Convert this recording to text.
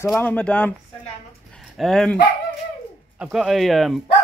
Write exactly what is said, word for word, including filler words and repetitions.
Salama, madam. Salama. Um, I've got a um,